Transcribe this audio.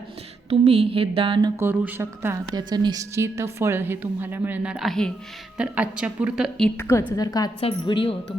तुम्ही हे दान करू शकता, त्याचं निश्चित फळ हे तुम्हाला मिळणार आहे. तर आजच्यापुरतं इतकंच. जर का आजचा व्हिडिओ.